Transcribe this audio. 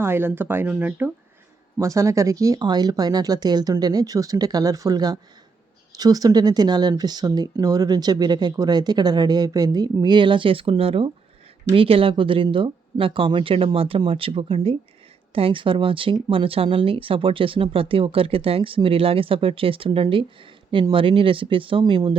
Oil అంతా పైన ఉన్నట్టు. మసాలా కర్రీకి ఆయిల్ పైన అట్లా తేలుతుంటేనే చూస్తుంటే కలర్ఫుల్గా చూస్తుంటేనే తినాలనిపిస్తుంది. నోరూరించే బీరకాయ కూర అయితే ఇక్కడ రెడీ అయిపోయింది. మీరు ఎలా చేసుకున్నారో, మీకు ఎలా కుదిరిందో నాకు కామెంట్ చేయడం మాత్రం మర్చిపోకండి. Thanks for watching. మన ఛానల్ని సపోర్ట్ చేస్తున్న ప్రతి ఒక్కరికి thanks. మీరు ఇలాగే సపోర్ట్ చేస్తుండండి. నేను మరిన్ని రెసిపీస్తో మీ ముందు.